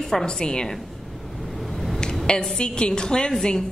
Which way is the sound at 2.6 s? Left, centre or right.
Left.